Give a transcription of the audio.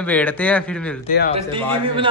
बैठते हैं, फिर मिलते हैं आपसे बाद में।